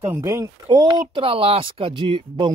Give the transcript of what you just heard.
Também outra lasca de bambu.